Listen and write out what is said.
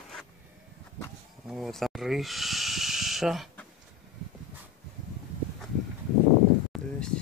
Вот крыша. То есть.